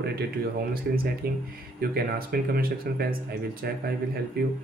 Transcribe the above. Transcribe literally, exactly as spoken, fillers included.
Related to your home screen setting, you can ask me in comment section friends. I will check, I will help you.